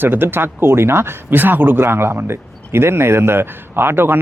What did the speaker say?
எடுத்து ட்ரக் ஓடினா விசா கொடுக்குறாங்களாமண்டு. இது என்ன இது? இந்த ஆட்டோ.